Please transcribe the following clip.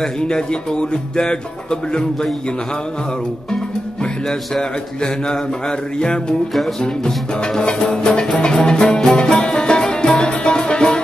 ينادي طول الداج قبل مضي نهارو، محلى ساعة لهنا مع الريام وكاس المسطار.